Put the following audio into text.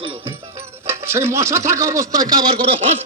সেই মশা থাকা অবস্থায় কাবার ঘরে হজ।